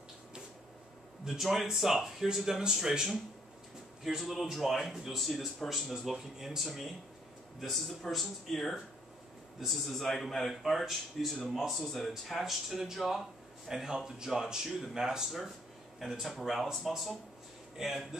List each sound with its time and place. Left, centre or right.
1.2 s speech: centre
4.2 s speech: centre
6.1 s speech: centre
7.6 s speech: centre
15.2 s speech: centre